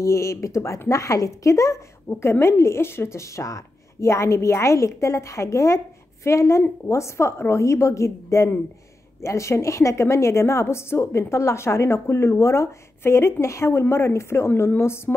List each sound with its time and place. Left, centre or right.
0.0 s a woman's voice: left